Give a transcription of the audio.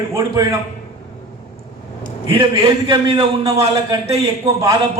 ఓడిపోయినాం. ఈడ వేదిక మీద ఉన్న వాళ్ళకంటే ఎక్కువ బాధ.